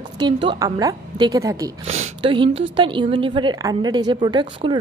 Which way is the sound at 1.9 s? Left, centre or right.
Right.